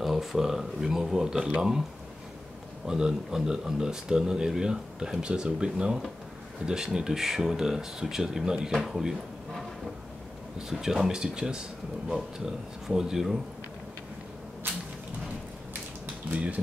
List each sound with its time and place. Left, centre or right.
0.0 s speech: centre
2.9 s speech: centre
10.7 s speech: centre
16.3 s speech: right